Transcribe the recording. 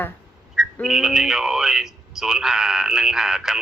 วันนี้ก็โอ้ย 05 15 กัน